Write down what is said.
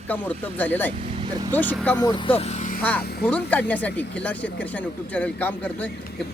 शिक्कामोर्तब झालेला आहे. तर तो शिक्कामोर्तब हा खोडून काढण्यासाठी खिल्लार शेतकरी यूट्यूब चॅनल काम करतोय. हे.